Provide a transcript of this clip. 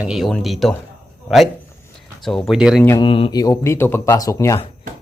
I-on dito. Right? So, pwede rin niyang i-off dito pagpasok niya.